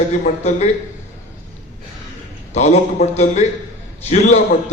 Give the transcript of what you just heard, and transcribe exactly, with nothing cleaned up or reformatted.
ಮಟ್ಟದಲ್ಲಿ, ತಾಲೂಕು ಮಟ್ಟದಲ್ಲಿ, ಜಿಲ್ಲಾ ಮಟ್ಟದಲ್ಲಿ.